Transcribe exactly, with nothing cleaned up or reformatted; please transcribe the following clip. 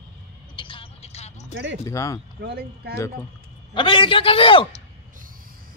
दिखा। Ready, दिखा। Rolling, देखो। अबे ये क्या कर रहे हो?